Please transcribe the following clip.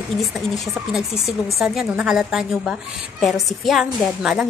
Inis na inis siya sa pinagsisilusan niya, no? Nahalata niyo ba? Pero si Fyang, dead ma lang.